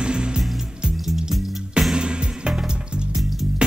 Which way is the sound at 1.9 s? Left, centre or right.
Right.